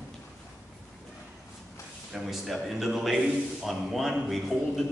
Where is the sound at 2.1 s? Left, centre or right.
Centre.